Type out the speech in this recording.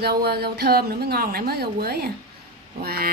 Rau thơm nữa mới ngon, nãy mới rau quế à. Wow.